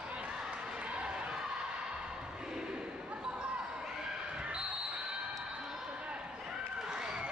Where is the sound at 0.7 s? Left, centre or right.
Right.